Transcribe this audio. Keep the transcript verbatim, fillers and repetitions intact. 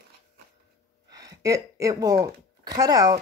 It, it will cut out.